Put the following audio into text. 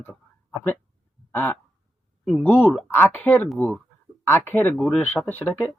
আপনি গুড়, আখের গুড়, আখের গুড়ের সাথে সেটাকে।